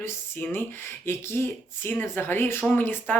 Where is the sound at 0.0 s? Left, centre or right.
Left.